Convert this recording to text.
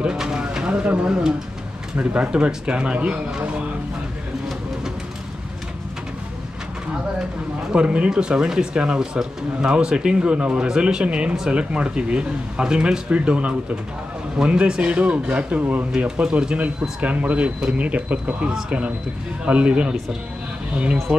ನೋಡಿ, back to back scan ಆಗಿ per minute 70 scan ಆಗುತ್ತೆ ಸರ್. ನಾವು ಸೆಟ್ಟಿಂಗು, ನಾವು ರೆಸಲ್ಯೂಷನ್ ಏನು ಸೆಲೆಕ್ಟ್ ಮಾಡ್ತೀವಿ ಅದ್ರ ಮೇಲೆ ಸ್ಪೀಡ್ ಡೌನ್ ಆಗುತ್ತದೆ. ಒಂದೇ side back to ಒಂದು 70 ಒರಿಜಿನಲ್ ಇಟ್ಬಿಟ್ಟು ಸ್ಕ್ಯಾನ್ ಮಾಡಿದ್ರೆ per minute 70 copy scan ಆಗುತ್ತೆ. ಅಲ್ಲಿದೆ ನೋಡಿ ಸರ್ ನಿಮ್ಮ ಫೋಟೋ.